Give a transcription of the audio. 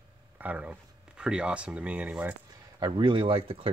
I don't know, pretty awesome to me anyway. I really like the clear.